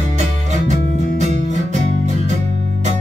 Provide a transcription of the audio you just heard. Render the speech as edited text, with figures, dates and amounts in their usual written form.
(no speech)